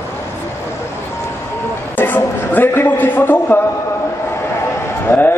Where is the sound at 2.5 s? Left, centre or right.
Left.